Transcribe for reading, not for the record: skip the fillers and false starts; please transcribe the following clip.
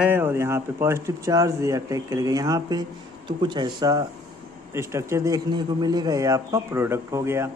है और यहाँ पे पॉजिटिव चार्ज ये अटैक करेगा यहाँ पे, तो कुछ ऐसा स्ट्रक्चर देखने को मिलेगा। ये आपका प्रोडक्ट हो गया।